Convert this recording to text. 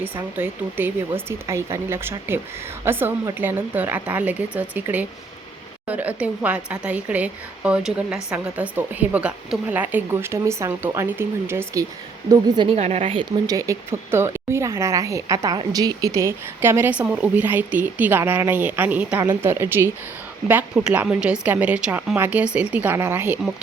सांगतोय तू ते व्यवस्थित ऐक आणि लक्षात ठेव. असं म्हटल्यानंतर आता लगेचच इकडे तर तेव्हाच आता इकडे जगन्नाथ सांगत असतो, हे बघा तुम्हाला एक गोष्ट मी सांगतो आणि ती म्हणजेच की दोघीजणी गाणार आहेत, म्हणजे एक फक्त उभी राहणार आहे. आता जी इथे कॅमेऱ्यासमोर उभी राहती ती गाणार नाही आहे आणि त्यानंतर जी बॅक फुटला म्हणजेच कॅमेऱ्याच्या मागे असेल ती गाणार आहे. मग.